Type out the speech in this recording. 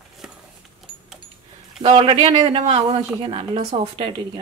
ഇത് ഓൾറെഡി ആണ് ഇതിന്റെ മാവ് നോക്കിക്കേ, നല്ല സോഫ്റ്റ് ആയിട്ടിരിക്കണം.